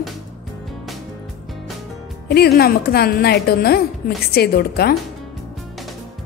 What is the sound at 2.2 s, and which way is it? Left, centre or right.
A woman's voice, left.